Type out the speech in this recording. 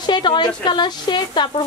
Shade, orange colour shade, তারপর।